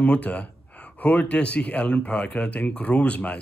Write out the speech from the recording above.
Mutter holte sich Alan Parker den Großmeister.